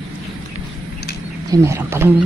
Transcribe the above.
Ay, meron palang.